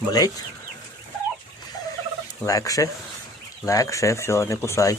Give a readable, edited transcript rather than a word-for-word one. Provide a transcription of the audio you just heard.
Болить? Легше. Легше, все, не кусай.